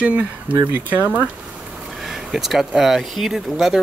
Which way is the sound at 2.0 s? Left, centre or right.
Centre.